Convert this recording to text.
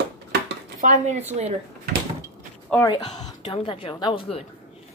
5 minutes later. Alright, done with that gel. That was good.